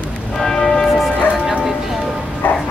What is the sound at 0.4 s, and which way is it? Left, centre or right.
Church bell, centre.